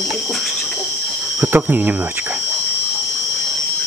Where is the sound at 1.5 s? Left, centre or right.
Right.